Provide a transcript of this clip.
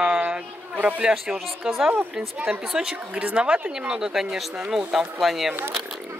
Про пляж я уже сказала. В принципе, там песочек грязновато немного, конечно. Ну, там в плане.